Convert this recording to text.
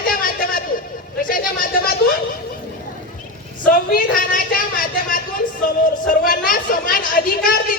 माध्यमातून. कशाच्या माध्यमातून? संविधानाच्या माध्यमातून सर्वांना समान अधिकार दिले.